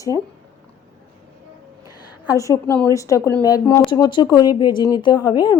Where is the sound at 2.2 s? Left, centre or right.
Centre.